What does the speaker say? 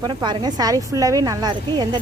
அப்புறம் பாருங்கள், சாரீ ஃபுல்லாகவே நல்லா இருக்குது. எந்த